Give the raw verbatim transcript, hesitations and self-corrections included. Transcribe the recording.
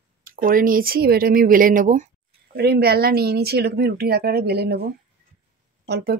করে নিয়েছি, এবার আমি বেলে নেবো। এবারে আমি বেলনা নিয়ে নিয়েছি, এগুলোকে আমি রুটির আকারে বেলে নেবো। অল্প।